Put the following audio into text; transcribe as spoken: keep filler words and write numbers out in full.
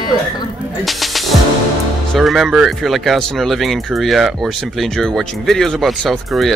So remember, if you're like us and are living in Korea or simply enjoy watching videos about South Korea,